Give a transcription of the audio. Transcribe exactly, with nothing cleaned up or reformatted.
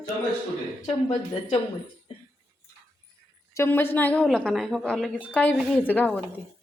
चम्मच कुठे? चम्मच द्या, चम्मच. चम्मच नाही घावला का नाही? हो का, लगेच काय बी घ्यायचं गावात ते.